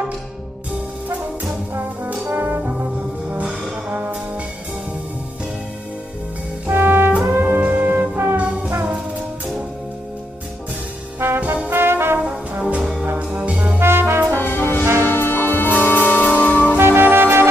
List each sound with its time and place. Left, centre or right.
2.3 s music: right
6.7 s music: right
11.1 s trombone: right
11.7 s brass instrument: right
12.5 s brass instrument: right
13.7 s brass instrument: right
14.4 s brass instrument: left
15.0 s music: left
16.7 s music: right